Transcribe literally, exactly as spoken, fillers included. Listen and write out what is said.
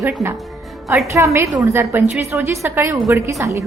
घटना अठरा मे दोन हजार पंचवीस रोजी सकाळी उघडकीस आली.